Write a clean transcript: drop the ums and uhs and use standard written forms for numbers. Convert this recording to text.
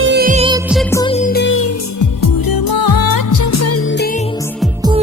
ஏற்றுக்கொண்டேன், ஒரு மாற்றம் கண்டேன்.